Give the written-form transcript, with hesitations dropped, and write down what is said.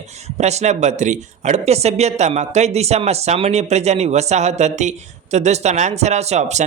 પ્રશ્ન 32, હડપ્પા સભ્યતામાં કઈ દિશામાં સામાન્ય પ્રજાની વસાહત હતી? તો દોસ્તો, આન્સર આવશે ઓપ્શન